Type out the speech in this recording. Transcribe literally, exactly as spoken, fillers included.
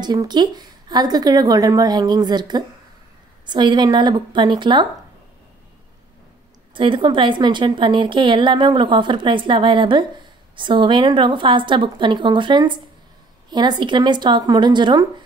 ஜிம்கி, அதுக்கு கீழே கோல்டன் பால் ஹேங்கிங்ஸ் இருக்குது. ஸோ இது வேணாலும் புக் பண்ணிக்கலாம். ஸோ இதுக்கும் ப்ரைஸ் மென்ஷன் பண்ணியிருக்கேன். எல்லாமே உங்களுக்கு ஆஃபர் ப்ரைஸில் அவைலபிள். ஸோ வேணுன்றவங்க ஃபாஸ்ட்டாக புக் பண்ணிக்கோங்க ஃப்ரெண்ட்ஸ், ஏன்னா சீக்கிரமே ஸ்டாக் முடிஞ்சிடும்.